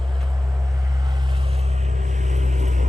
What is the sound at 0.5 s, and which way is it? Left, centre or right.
Vehicle, centre.